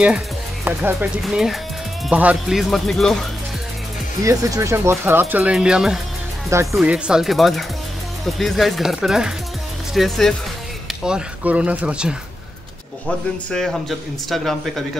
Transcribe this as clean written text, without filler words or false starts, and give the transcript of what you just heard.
है या घर पे ठीक नहीं है, बाहर प्लीज़ मत निकलो। ये सिचुएशन बहुत ख़राब चल रही है इंडिया में, that to एक साल के बाद। तो प्लीज़ गाइस घर पे रहें, स्टे सेफ और कोरोना से बचें। बहुत दिन से हम जब इंस्टाग्राम पे कभी।